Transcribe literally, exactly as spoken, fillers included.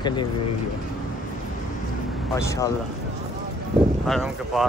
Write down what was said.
के लिए वीडियो माशाअल्लाह हरम के पास।